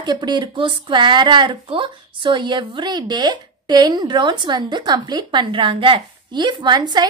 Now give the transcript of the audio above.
எப்படி இருக்கும்? ஸ்கொயரா இருக்கும். So every day 10 rounds வந்து கம்ப்ளீட் பண்றாங்க. If one side